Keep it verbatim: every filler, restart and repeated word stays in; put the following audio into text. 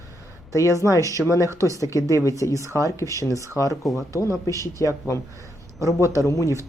Та я знаю, що мене хтось таки дивиться із Харківщини, з Харкова, то напишіть, як вам робота румунів.